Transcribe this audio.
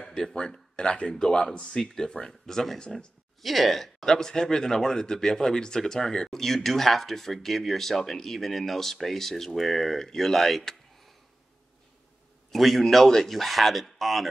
Different, and I can go out and seek different. Does that make sense? Yeah. That was heavier than I wanted it to be. I feel like we just took a turn here. You do have to forgive yourself, and even in those spaces where you're like, where you know that you haven't honored.